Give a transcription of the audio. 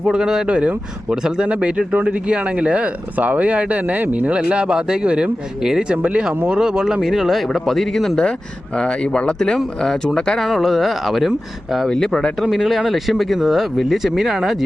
കൊടുക്കേണ്ടതായിട്ട് വരും. ഒരു സ്ഥലത്ത് തന്നെ ബെയ്റ്റ് ഇട്ടുകൊണ്ടിരിക്കുകയാണെങ്കിൽ സ്വാഭാവികമായിട്ട് തന്നെ മീനുകളെല്ലാ ഭാഗത്തേക്ക് വരും. ഏരി, ചെമ്പല്ലി, ഹമൂർ പോലുള്ള മീനുകൾ ഇവിടെ പതിയിരിക്കുന്നുണ്ട്. ഈ വള്ളത്തിലും ചൂണ്ടക്കാരാണുള്ളത്. അവരും വലിയ പ്രൊഡക്ടർ മീനുകളെയാണ് ലക്ഷ്യം വെക്കുന്നത്. വലിയ ചെമ്മീനാണ്.